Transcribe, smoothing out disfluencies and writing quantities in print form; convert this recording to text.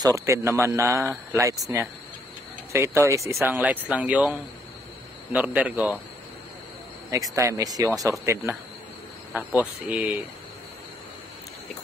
Assorted naman na lights niya. So ito is isang lights lang yung in-order ko. Next time is yung assorted na. Tapos.